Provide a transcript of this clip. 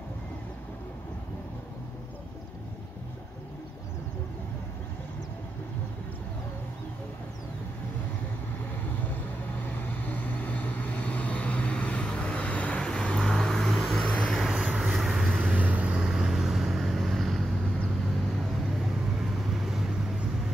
(no speech)